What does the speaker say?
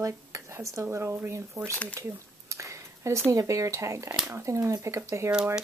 Like, because it has the little reinforcer too. I just need a bigger tag die now. I think I'm going to pick up the Hero Arts.